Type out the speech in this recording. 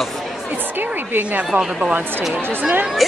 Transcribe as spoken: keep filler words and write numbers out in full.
It's scary being that vulnerable on stage, isn't it?